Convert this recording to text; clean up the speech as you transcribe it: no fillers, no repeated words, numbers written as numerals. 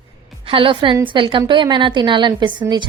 Hello friends, welcome to ఏమైనా తినాలనిపిస్తుంది.